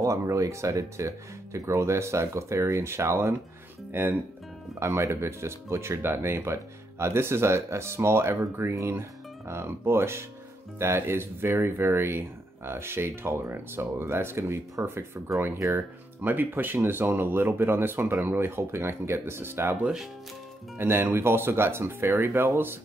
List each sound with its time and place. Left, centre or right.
0.0 s speech: right
3.9 s speech: right
4.7 s speech: right
16.2 s speech: right